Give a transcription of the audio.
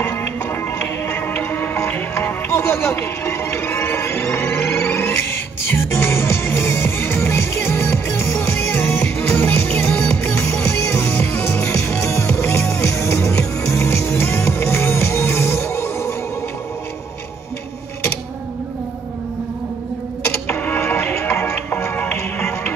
오케이, 오케이, 오케이.